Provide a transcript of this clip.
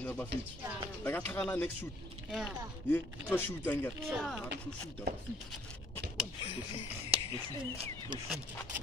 Bafethu. Re ka tlhakana next shoot. Yeah. Ye, tlo shoota nkere. Yeah. Re tlo shoota bafethu. Tlo shoota, tlo shoota, tlo shoota.